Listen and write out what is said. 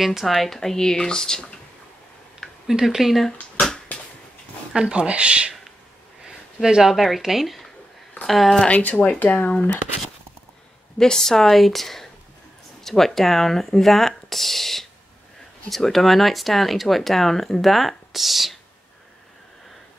Inside I used window cleaner and polish. So those are very clean. I need to wipe down this side, I need to wipe down that, I need to wipe down my nightstand, I need to wipe down that.